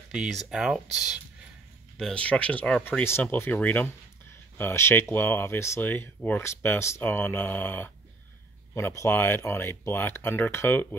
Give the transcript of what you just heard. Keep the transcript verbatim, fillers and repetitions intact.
These out. The instructions are pretty simple if you read them. Uh, shake well, obviously. Works best on uh, when applied on a black undercoat.